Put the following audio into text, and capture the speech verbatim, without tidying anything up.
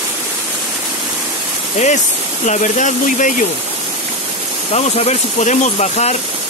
Es la verdad muy bello. Vamos a ver si podemos bajar.